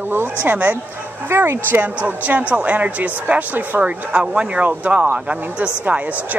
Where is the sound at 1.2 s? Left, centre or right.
Right.